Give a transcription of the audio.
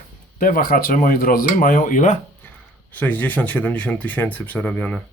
Te wahacze, moi drodzy, mają ile? 60-70 tysięcy przerobione.